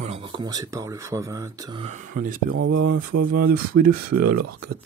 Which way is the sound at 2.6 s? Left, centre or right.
Right.